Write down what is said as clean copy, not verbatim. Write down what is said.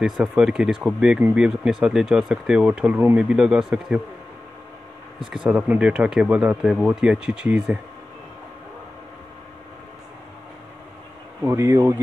सफ़र के लिए। इसको बैग में भी अपने साथ ले जा सकते हो, होटल रूम में भी लगा सकते हो। इसके साथ अपना डेटा केबल आता है, बहुत ही अच्छी चीज़ है। और ये हो गया।